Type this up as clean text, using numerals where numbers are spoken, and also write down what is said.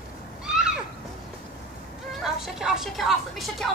Shake it off, shake it off, shake it off. Let me shake it off.